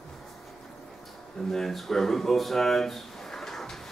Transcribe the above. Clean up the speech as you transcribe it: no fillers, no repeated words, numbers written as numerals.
And then square root both sides.